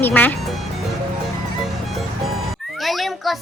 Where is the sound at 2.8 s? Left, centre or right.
Centre.